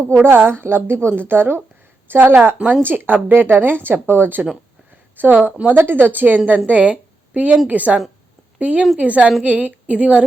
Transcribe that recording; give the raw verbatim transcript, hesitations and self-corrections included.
కూడా లబ్ధి పొందుతారు. చాలా మంచి అప్డేట్ అనే చెప్పవచ్చును. సో మొదటిది వచ్చి ఏంటంటే పిఎం కిసాన్. పిఎం కిసాన్కి ఇది వరకు.